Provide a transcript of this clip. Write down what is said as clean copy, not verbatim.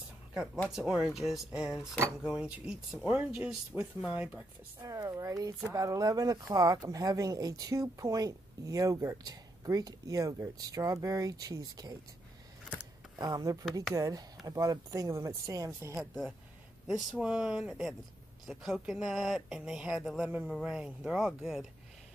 Got lots of oranges, and so I'm going to eat some oranges with my breakfast. Alrighty, it's about 11 o'clock. I'm having a 2-point yogurt, Greek yogurt, strawberry cheesecake. They're pretty good. I bought a thing of them at Sam's. They had this one, they had the coconut, and they had the lemon meringue. They're all good.